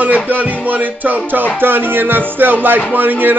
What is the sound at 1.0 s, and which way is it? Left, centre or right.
Music, right.